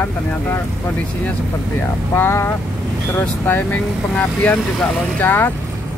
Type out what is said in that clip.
Ternyata kondisinya seperti apa. Terus timing pengapian juga loncat.